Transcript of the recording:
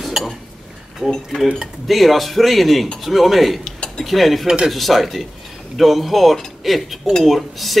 Och deras förening som jag är med i, Canadian Philatelic Society, de har ett år.